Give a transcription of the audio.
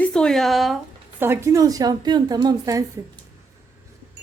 O ya. Sakin ol şampiyon, tamam sensin.